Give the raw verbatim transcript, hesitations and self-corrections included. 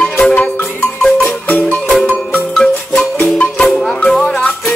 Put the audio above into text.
Meu mestre me deu lição. Agora.